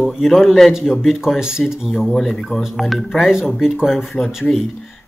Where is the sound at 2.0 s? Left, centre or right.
Centre.